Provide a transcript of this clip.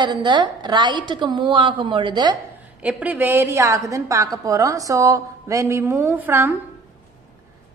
இருந்து ரைட்டுக்கு மூவ் ஆகும் பொழுது எப்படி வேரி ஆகுதுன்னு பார்க்க போறோம். So when we move from